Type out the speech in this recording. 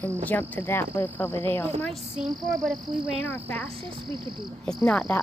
And jump to that loop over there. It might seem far, but if we ran our fastest, we could do that. It's not that